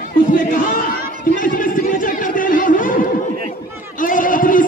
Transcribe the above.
उसने कहा कि मैं इसमें सिग्नेचर कर दे रहा हूं और अपनी।